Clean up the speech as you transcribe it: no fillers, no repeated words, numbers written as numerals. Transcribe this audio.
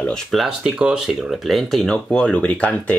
Los plásticos, hidrorrepelente, inocuo, lubricante.